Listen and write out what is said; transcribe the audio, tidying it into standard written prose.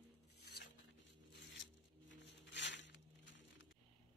(no speech)